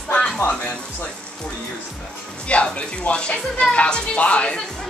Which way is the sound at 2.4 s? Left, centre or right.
Left.